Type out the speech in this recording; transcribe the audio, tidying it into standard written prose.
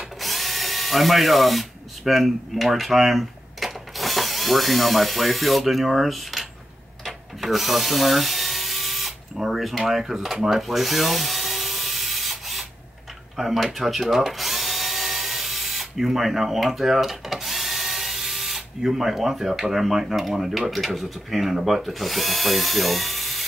I might spend more time working on my playfield than yours, if you're a customer. More reason why, because it's my playfield. I might touch it up. You might not want that. You might want that, but I might not want to do it because it's a pain in the butt to touch up a playfield.